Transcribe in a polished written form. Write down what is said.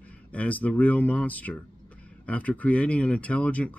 as the real monster. After creating an intelligent